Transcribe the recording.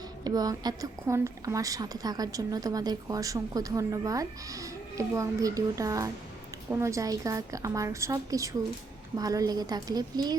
এবং এতক্ষণ আমার সাথে থাকার জন্য তোমাদেরকে অসংখ্য ধন্যবাদ। এবং ভিডিওটা কোনো জায়গা আমার সব কিছু ভালো লেগে থাকলে প্লিজ।